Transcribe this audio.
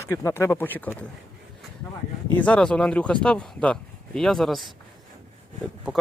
Треба почекати. І зараз он Андрюха став, да. І я зараз покажу.